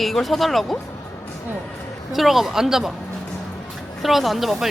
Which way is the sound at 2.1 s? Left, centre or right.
Centre.